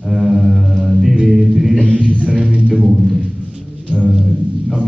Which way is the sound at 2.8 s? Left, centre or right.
Centre.